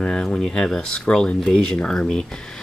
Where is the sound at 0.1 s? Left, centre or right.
Centre.